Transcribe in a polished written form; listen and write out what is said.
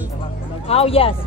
Oh, yes.